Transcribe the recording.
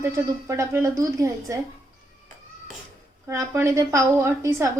त्याच्या दुप्पट आपल्याला दूध घ्यायचं आहे, कारण आपण इथे पाव वाटी साबू.